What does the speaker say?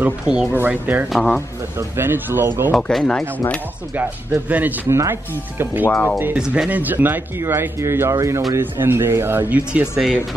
Little pullover right there. With the Vintage logo. Okay, nice, nice. And we also got the Vintage Nike to compete with it. This Vintage Nike right here, you already know what it is in the UTSA.